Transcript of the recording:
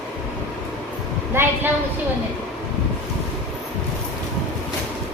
Light लावून शिवण.